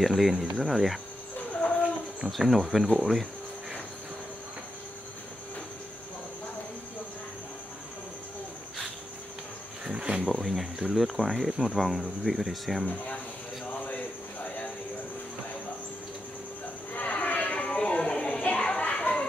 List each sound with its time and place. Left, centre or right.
0.0 s speech: centre
2.3 s speech: centre
9.9 s speech: centre
10.3 s speech: centre
16.9 s a sound: left
18.4 s children playing: left